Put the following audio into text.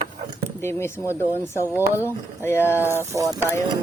Hindi mismo doon sa wall. Kaya kuha tayo.